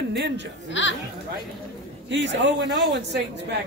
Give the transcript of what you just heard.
Ninja. He's 0-0 in Satan's back.